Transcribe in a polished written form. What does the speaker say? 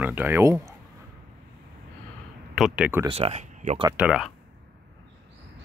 だよ。取ってください。よかったら。